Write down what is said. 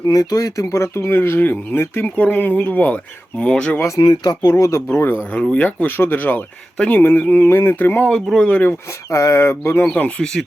Не той температурний режим, не тим кормом годували. Може, у вас не та порода бройлера. Говорю, як ви що держали? Та ні, ми не тримали бройлерів, бо нам там сусід.